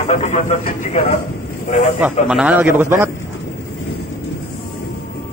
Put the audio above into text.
Wah, pemandangannya lagi bagus banget.